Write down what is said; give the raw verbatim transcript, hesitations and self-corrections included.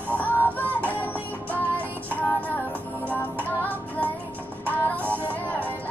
Over anybody tryna feed off my plate. I don't share.